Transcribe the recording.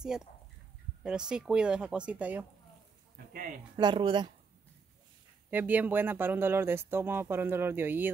Pero sí cuido esa cosita yo. Okay. La ruda. Es bien buena para un dolor de estómago, para un dolor de oído.